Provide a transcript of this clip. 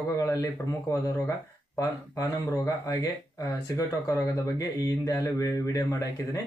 ರೋಗಗಳಲ್ಲಿ ಪ್ರಮುಖವಾದ ರೋಗ ಪಾನಂ ರೋಗ ಹಾಗೆ ಸಿಗಟೋಕ ರೋಗದ ಬಗ್ಗೆ ಈ ಹಿಂದೆ ಅಲ್ಲಿ ವಿಡಿಯೋ ಮಾಡಿ ಹಾಕಿದ್ದೀನಿ.